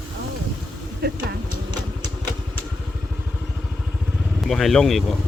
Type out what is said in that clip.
โอ้ ทางของเงิน บ่ให้ลงอีกบ่?